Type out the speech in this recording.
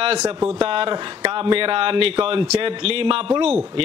Seputar kamera Nikon Z50.